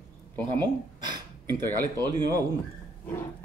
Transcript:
Don Ramón, entregarle todo el dinero a uno.